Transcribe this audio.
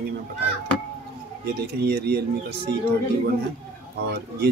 मैं बता देता हूँ। ये देखें, ये Realme का C31 है और ये।